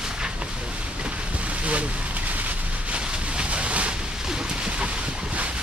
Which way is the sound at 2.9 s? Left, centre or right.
Right.